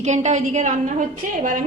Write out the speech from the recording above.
চিকেনটা ওইদিকে রান্না হচ্ছে। এবার আমি